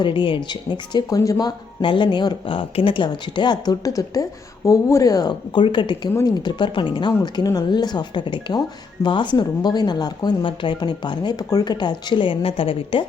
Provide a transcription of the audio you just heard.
Ready ஆகிடுச்சு. Next கொஞ்சமாக நல்லெண்ணெயை ஒரு கிண்ணத்தில் வச்சுட்டு அதை தொட்டு தொட்டு ஒவ்வொரு கொழுக்கட்டைக்கும் நீங்கள் ப்ரிப்பேர் பண்ணிங்கன்னா உங்களுக்கு இன்னும் நல்ல சாஃப்டாக கிடைக்கும். வாசனை ரொம்பவே நல்லாயிருக்கும். இந்த மாதிரி ட்ரை பண்ணி பாருங்கள். இப்போ கொழுக்கட்டை அச்சில் எண்ணெய் தடவிட்டு.